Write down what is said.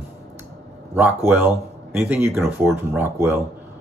Rockwell, anything you can afford from Rockwell.